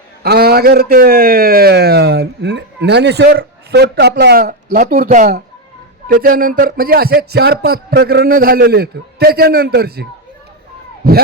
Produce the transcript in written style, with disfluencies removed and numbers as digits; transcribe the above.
अगर ते ज्ञानेश्वर सोट आपला लातूरचा, त्याच्यानंतर म्हणजे असे 4-5 प्रकरणं झालेले आहेत. त्याच्यानंतरचे.